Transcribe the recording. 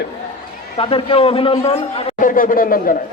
তাদেরকেও অভিনন্দন। অভিনন্দন জানাই।